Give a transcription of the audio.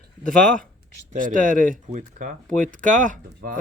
2, 4, 4, płytka, płytka. 2.